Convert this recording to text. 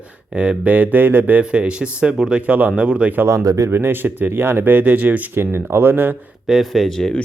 BD ile BF eşitse buradaki alanla buradaki alan da birbirine eşittir. Yani BDC üçgeninin alanı BFC